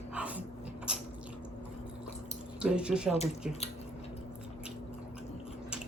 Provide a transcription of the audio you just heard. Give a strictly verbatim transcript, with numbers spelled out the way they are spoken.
왜 주시하고 있지?